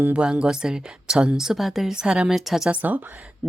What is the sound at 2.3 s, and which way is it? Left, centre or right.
Speech, centre.